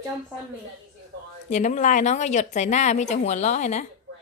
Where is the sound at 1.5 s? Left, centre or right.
Left.